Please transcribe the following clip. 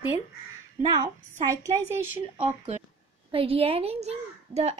Then now cyclization occurs by rearranging the